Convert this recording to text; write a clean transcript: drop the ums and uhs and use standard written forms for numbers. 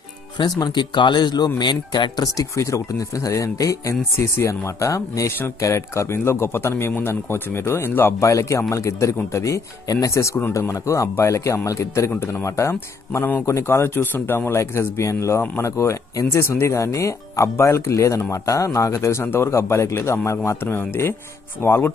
Friends, మనకి కాలేజ్లో main characteristic feature ఒకటి ఉంది ఫ్రెండ్స్, అదేంటంటే ఎన్సీసీ అనమాట, national cadet Corp. ఇందులో గొప్పతనం ఏముంది అనుకోవచ్చు మీరు. ఇందులో అబ్బాయిలకి అమ్మాయిలకి ఇద్దరికి ఉంటుంది. ఎన్ఎస్ఎస్ కూడా ఉంటుంది మనకు, అబ్బాయిలకి అమ్మాయిలకి ఇద్దరికి ఉంటుంది అనమాట. మనము కొన్ని కాలేజ్ చూస్తుంటాము లైక్ ఎస్బిఎన్లో మనకు ఎన్సీసీ ఉంది కానీ అబ్బాయిలకి లేదనమాట. నాకు తెలిసినంత వరకు అబ్బాయిలకి లేదు, అమ్మాయిలకి మాత్రమే ఉంది. వాళ్ళు కూడా.